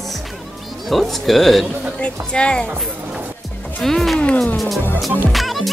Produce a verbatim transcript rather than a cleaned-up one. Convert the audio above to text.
It looks good. It does. Mmm.